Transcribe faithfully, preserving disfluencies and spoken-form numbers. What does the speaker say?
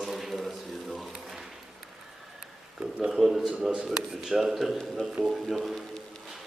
Зараз відео. Тут знаходиться у нас выключатель на кухню.